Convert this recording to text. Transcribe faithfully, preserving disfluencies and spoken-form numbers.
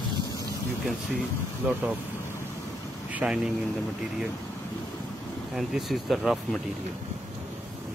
You can see lot of shining in the material, and this is the rough material.